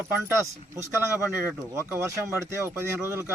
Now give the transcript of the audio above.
పంట పుష్కలంగా పండేటట్టు ఒక్క వర్షం పడితే ఒక 15 రోజులు.